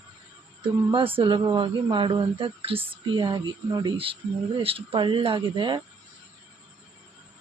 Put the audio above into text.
ತುಂಬ ಸುಲಭವಾಗಿ ಮಾಡುವಂಥ ಕ್ರಿಸ್ಪಿಯಾಗಿ ನೋಡಿ, ಇಷ್ಟು ಮುರಿದ್ರೆ ಎಷ್ಟು ಪಳ್ಳಾಗಿದೆ.